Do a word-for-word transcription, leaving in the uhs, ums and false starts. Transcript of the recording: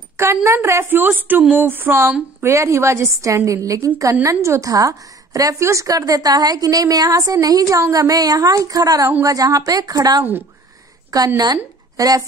Kannan refuse to move from where he was standing. लेकिन कन्नन जो था रेफ्यूज कर देता है कि नहीं, मैं यहाँ से नहीं जाऊंगा, मैं यहाँ ही खड़ा रहूंगा जहां पे खड़ा हूं। कन्नन।